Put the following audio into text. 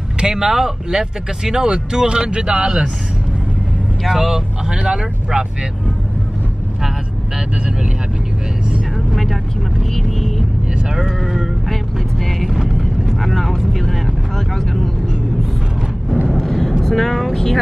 Came out, left the casino with $200. Yeah. So $100 profit. That doesn't really happen, you guys. Yeah, my dad came up 80. Yes, sir. I didn't play today. I don't know, I wasn't feeling it. I felt like I was gonna lose. So now he has.